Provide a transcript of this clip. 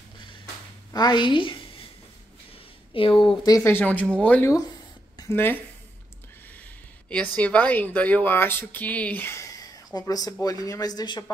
Aí, eu tenho feijão de molho, né? E assim vai indo. Aí eu acho que comprou cebolinha, mas deixou pra